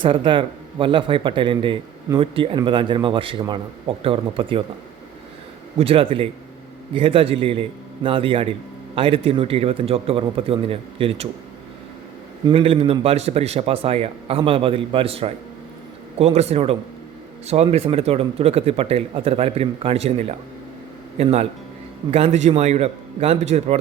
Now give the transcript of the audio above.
സർദാർ വല്ലഭായ് പട്ടേലിന്റെ 150-ാം ജന്മവാർഷികമാണ് ഒക്ടോബർ 31. ഗുജറാത്തിലെ ഖേദ ജില്ലയിലെ നാദിയാഡിൽ 1875 ഒക്ടോബർ 31-ന് ജനിച്ചു. ഇംഗ്ലണ്ടിൽ നിന്നും ബാരിസ്റ്റർ പരീക്ഷ പാസ്സായ അഹമ്മദാബാദിൽ ബാരിസ്റ്ററായി. കോൺഗ്രസിനോടും സ്വാതന്ത്ര്യ സമരത്തോടും തുടക്കത്തിൽ പട്ടേൽ അത്ര താല്പര്യം കാണിച്ചിരുന്നില്ല. എന്നാൽ ഗാന്ധിജിയുടെ.